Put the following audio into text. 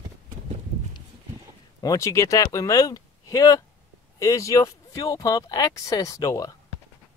Once you get that removed, here is your fuel pump access door.